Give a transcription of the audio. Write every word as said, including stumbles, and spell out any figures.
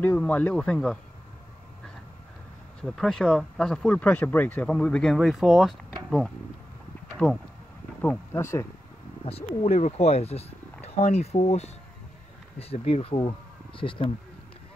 Do it with my little finger. So the pressure, that's a full pressure brake. So if I'm going very fast, boom, boom, boom, that's it. That's all it requires, just tiny force. This is a beautiful system.